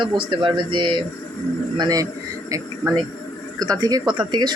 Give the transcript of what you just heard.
বুঝতে পারবে যে মানে মানে কোথা থেকে।